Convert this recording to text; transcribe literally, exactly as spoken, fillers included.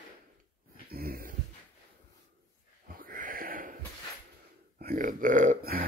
Okay. I got that.